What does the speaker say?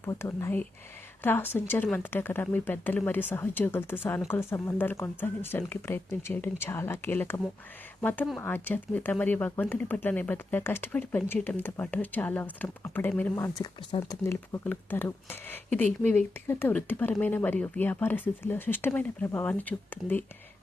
పోతున్నాయి. రాహు సంచారం అంతటా కదా మీ పెద్దలు మరియు సహోద్యోగులతో సానుకూల సంబంధాలు కొనసాగించడానికి ప్రయత్నం చేయడం చాలా కీలకము. మతం, ఆధ్యాత్మికత మరియు భగవంతుని పట్ల నిబద్ధత కష్టపడి పనిచేయడంతో పాటు చాలా అవసరం. అప్పుడే మీరు మానసిక ప్రశాంతత నిలుపుకోగలుగుతారు. ఇది మీ వ్యక్తిగత, వృత్తిపరమైన మరియు వ్యాపార స్థితిలో స్పష్టమైన ప్రభావాన్ని చూపుతుంది.